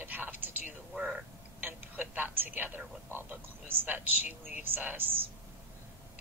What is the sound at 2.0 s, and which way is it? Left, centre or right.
A woman's voice, right.